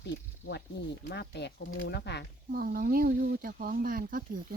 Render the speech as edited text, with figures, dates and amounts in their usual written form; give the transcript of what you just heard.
ติดงวดนี้มาแปลกกว่าหมู่เนาะค่ะ มองน้องนิวอยู่เจ้าของบ้านเขาถืออยู่